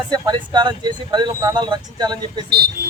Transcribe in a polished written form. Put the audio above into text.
సమస్య పరిష్కారం చేసి ప్రజల ప్రాణాలు రక్షించాలని చెప్పేసి.